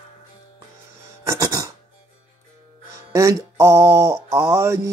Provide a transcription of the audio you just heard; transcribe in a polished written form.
And all I